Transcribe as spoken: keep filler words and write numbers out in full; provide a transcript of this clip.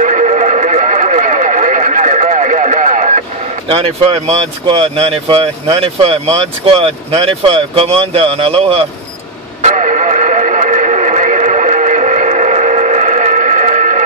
ninety-five Mod Squad, ninety-five, ninety-five Mod Squad, ninety-five, come on down, aloha.